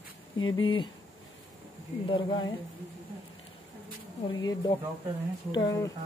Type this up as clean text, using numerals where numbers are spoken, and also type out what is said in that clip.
ये भी दरगाह है और ये डॉक्टर।